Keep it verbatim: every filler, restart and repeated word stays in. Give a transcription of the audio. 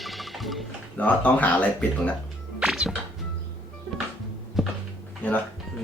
แล้วต้องหาอะไรปิดตรงเนี้ย เนี่ยนะ